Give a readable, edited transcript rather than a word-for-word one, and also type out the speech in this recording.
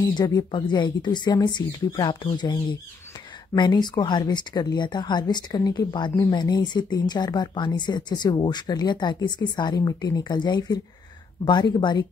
जब ये पक जाएगी तो इससे हमें सीड भी प्राप्त हो जाएंगे। मैंने इसको हार्वेस्ट कर लिया था। हार्वेस्ट करने के बाद में मैंने इसे 3-4 बार पानी से अच्छे से वॉश कर लिया ताकि इसकी सारी मिट्टी निकल जाए। फिर बारीक बारीक।